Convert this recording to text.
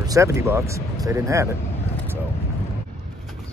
70 bucks. They didn't have it. So.